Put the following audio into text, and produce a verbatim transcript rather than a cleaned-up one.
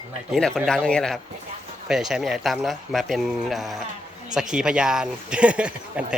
นี่แหละคนดังก็อย่างเงี้ยแหละครับ ก็จะใช้ไม่ใหญ่ตามเนาะมาเป็นอ่าสักขีพยาน กันแต่